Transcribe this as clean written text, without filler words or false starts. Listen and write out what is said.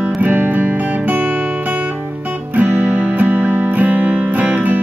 (no speech)